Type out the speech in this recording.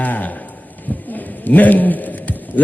หนึ่ง